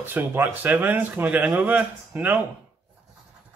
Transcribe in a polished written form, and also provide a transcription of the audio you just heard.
Two black sevens. Can we get another? No.